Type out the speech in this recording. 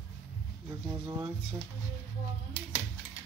Як називається? Зі Львова.